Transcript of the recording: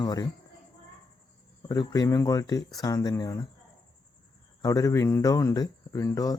പറയും. ഒരു premium quality സാധനം തന്നെയാണ്. അവിടെ ഒരു വിൻഡോ ഉണ്ട്. വിൻഡോ.